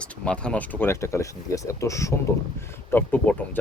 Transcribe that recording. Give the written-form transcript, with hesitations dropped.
মাথা নষ্ট করে একটা কালেকশন দিয়েছে, এত সুন্দর top to bottom.